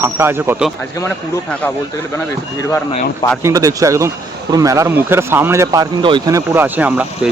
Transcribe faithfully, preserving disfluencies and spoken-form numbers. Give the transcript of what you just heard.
ফাঁকা আছে কত আজকে, মানে পুরো ফাঁকা বলতে গেলে, মানে বেশি ভিড় ভাড় নয়। এখন পার্কিংটা দেখছো একদম পুরো মেলার মুখের সামনে যে পার্কিংটা, ওইখানে পুরো আছে আমরা। তো।